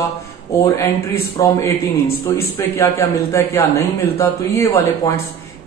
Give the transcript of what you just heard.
और entries from 18 inch, तो इस पे क्या क्या मिलता है क्या नहीं मिलता, तो ये वाले पॉइंट्स।